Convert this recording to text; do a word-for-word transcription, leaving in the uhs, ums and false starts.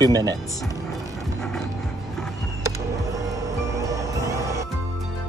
Two minutes.